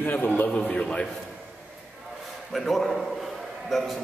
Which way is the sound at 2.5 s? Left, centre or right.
Centre.